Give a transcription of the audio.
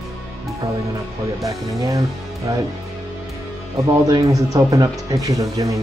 I'm probably gonna plug it back in again, right? Of all things, it's opened up to pictures of Jimmy.